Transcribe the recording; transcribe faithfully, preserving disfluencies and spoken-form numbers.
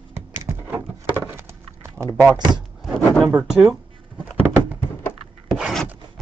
On to box number two.